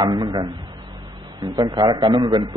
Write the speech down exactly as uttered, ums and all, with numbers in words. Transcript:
เหมือนกัน สังขารกันนั้นมันเป็น